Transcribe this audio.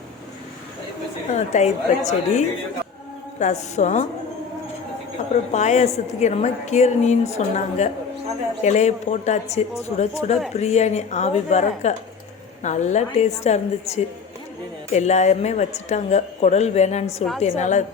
தயிர் பச்சடி, ரசம், அப்புறம் பாயாசத்துக்கு என்னமோ கீரணின்னு சொன்னாங்க. இலையை போட்டாச்சு. சுட சுட பிரியாணி ஆவி பறக்க நல்லா டேஸ்ட்டாக இருந்துச்சு. எல்லாருமே வச்சுட்டாங்க. குடல் வேணான்னு சொல்லிட்டு என்னால்.